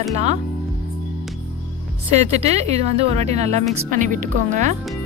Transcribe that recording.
சேர்த்துட்டு இது வந்து ஒரு வாட்டி நல்லா மிக்ஸ் பண்ணி விட்டுக்கோங்க.